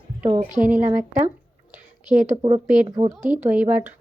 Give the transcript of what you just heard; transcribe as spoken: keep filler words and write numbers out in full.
তো খেয়ে নিলাম একটা, খেয়ে তো পুরো পেট ভর্তি। তো এইবার।